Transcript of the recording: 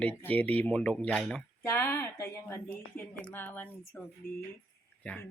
ในเจดีย์มณฑปใหญ่เนาะ จ้าก็ยังว่าดีเจนได้มาวันนี้โชคดี จ้ะ